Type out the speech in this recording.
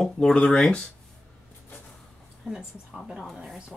Lord of the Rings. And it says Hobbit on there as well.